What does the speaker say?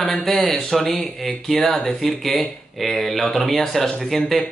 Realmente Sony quiera decir que la autonomía será suficiente.